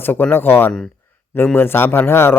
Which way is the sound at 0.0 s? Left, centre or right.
Left.